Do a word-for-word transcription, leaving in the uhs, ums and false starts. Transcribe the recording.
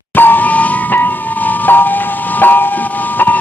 (no speech)